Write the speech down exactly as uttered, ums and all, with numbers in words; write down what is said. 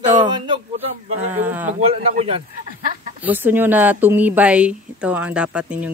Ito. Nyog, puta, baka Ah. magwala na ko niyan. Gusto nyo na tumibay, ito ang dapat ninyong